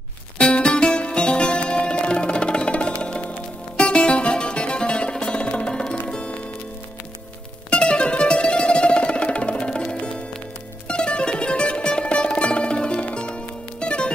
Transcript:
(no speech)